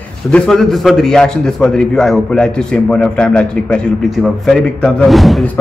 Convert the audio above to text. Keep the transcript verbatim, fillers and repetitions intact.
So this was it, this was the reaction, this was the review. I hope you liked this. Same point of time, like to request you to please give a very big thumbs up. This.